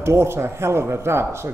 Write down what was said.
Daughter Helena does.